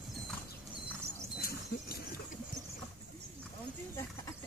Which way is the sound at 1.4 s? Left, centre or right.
Left.